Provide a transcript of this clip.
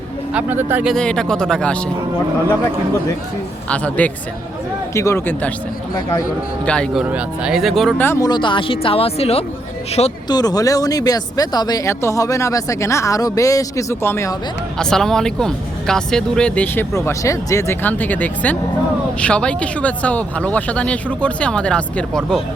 আপনাদের টার্গেটে এটা কত টাকা আসে? তাহলে আমরা কিনবো দেখছি। আচ্ছা, দেখছেন। কি গরু কিনতে আসছেন? আমরা গাই গরু। গাই গরু। আচ্ছা, এই যে গরুটা মূলত 80 চাওয়া ছিল, 70 হলে উনি বেচবে, তবে এত হবে না বেচা কেনা, আরও বেশ কিছু কমে হবে। আসসালামু আলাইকুম। কাছে দূরে দেশে প্রবাসে যে যেখান থেকে দেখছেন সবাইকে শুভেচ্ছা ও ভালোবাসা জানিয়ে শুরু করছি আমাদের আজকের পর্ব।